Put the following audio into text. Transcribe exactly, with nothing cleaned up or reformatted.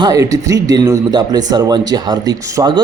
Eighty three daily न्यूजमध्ये आपले सर्वांचे हार्दिक स्वागत.